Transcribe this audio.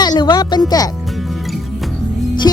หรือว่าเป็นแกะ